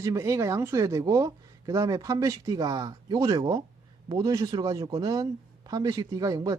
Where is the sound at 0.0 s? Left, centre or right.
Centre.